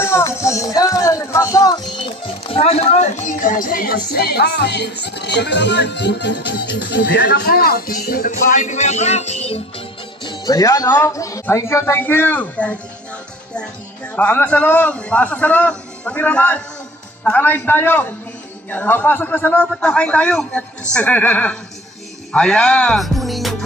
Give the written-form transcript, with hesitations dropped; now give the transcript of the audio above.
Ayan, pasok! Ayan, oh. Ayan na po. Ang bahay ni Kuya Bro. Ayan, oh. Thank you, thank you. Paano sa loob? Pasok sa loob. Pamiraman. Naka-live tayo. O, pasok na sa loob at nakain tayo. Ayan.